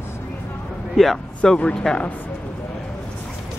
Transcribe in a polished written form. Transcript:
Yeah, it's overcast.